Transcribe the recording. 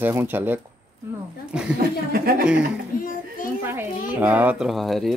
Es un chaleco. No. Un pajarito. Ah, otro pajarito.